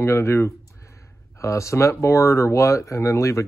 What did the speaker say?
I'm gonna do cement board or what, and then leave a